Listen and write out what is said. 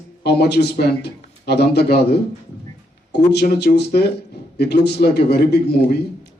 How much you spent, అదంతా కాదు. కూర్చొని చూస్తే it looks like a very big movie.